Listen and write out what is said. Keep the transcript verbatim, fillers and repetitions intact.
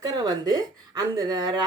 சர்க்கரை வந்து அந்த.